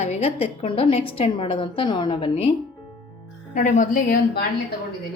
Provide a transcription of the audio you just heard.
ನಾವೀಗ ತೆಕ್ಕೊಂಡು ನೆಕ್ಸ್ಟ್ ಏನು ಮಾಡೋದು ಅಂತ ನೋಡೋಣ ಬನ್ನಿ. ನೋಡಿ, ಮೊದಲಿಗೆ ಒಂದು ಬಾಣಲೆ ತೊಗೊಂಡಿದ್ದೀನಿ.